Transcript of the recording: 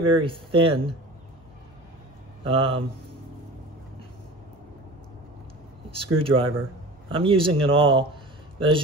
Very thin screwdriver. I'm using an awl, but as